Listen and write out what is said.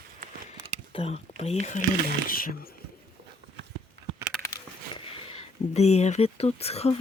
Так, поїхали дальше. Де ви тут сховалися?